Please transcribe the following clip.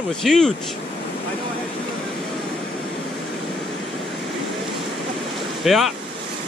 Was huge. I know I had two of them. Yeah.